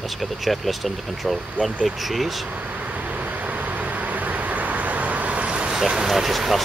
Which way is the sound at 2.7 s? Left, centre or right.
Right.